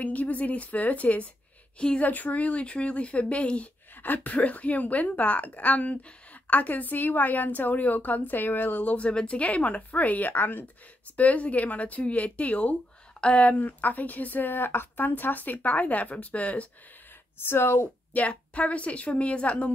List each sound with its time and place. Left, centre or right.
0.0 s a woman's voice: left
2.0 s a woman's voice: left
4.0 s a woman's voice: left
11.1 s a woman's voice: left
17.5 s speech: left
18.1 s a woman's voice: left